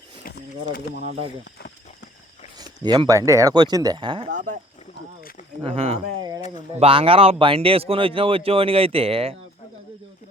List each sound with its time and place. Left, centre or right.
0.9 s speech: right
2.6 s speech: centre
5.6 s speech: right